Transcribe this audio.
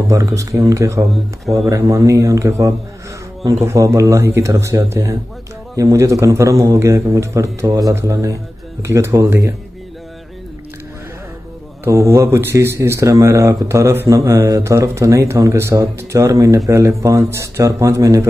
बर्क उसके उनके ख्वाब रहमानी है, उनके ख्वाब, उनको ख्वाब अल्लाह ही की तरफ से आते हैं। ये मुझे तो कन्फर्म हो गया कि मुझ पर तो अल्लाह ताला ने हकीकत खोल दी है। तो हुआ कुछ इस तरह, मेरा कोई तारुफ़ तो नहीं था उनके साथ। 4 महीने पहले, 4-5 महीने।